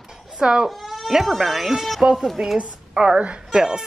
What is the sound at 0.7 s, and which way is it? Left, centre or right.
Sheep, centre.